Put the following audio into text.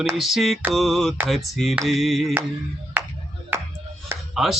নিশি কোথায় ছিলে?